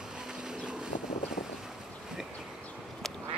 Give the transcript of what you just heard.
(no speech)